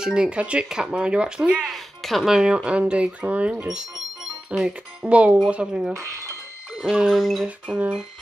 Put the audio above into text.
You didn't catch it. Cat Mario, actually. Cat Mario and a coin. Just like, whoa, what's happening there? Just gonna.